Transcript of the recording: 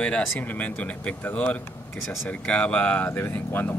Era simplemente un espectador que se acercaba de vez en cuando.